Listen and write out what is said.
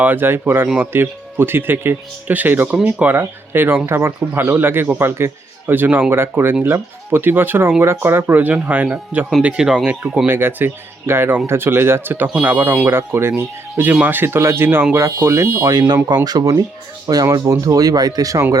পাওয়া যায় পুরাণ মতে পুঁথি থেকে, তো সেই রকমই করা। এই রঙটা আমার খুব ভালোও লাগে গোপালকে, ওই জন্য অঙ্গরাগ করে নিলাম। প্রতি বছর অঙ্গরাগ করার প্রয়োজন হয় না, যখন দেখি রং একটু কমে গেছে, গায়ের রঙটা চলে যাচ্ছে, তখন আবার অঙ্গরাগ করে নিই। ওই যে মা শীতলার যিনি অঙ্গরাগ করলেন অরিন্দম কংসবণিক, ওই আমার বন্ধু ওই বাড়িতে এসে অঙ্গরাগ।